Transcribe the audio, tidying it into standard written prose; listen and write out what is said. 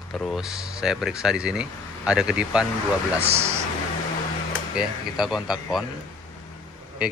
Terus saya periksa di sini ada kedipan 12. Oke, kita kontak on. Oke,